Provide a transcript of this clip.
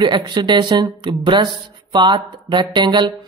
Extension, brush, path, rectangle.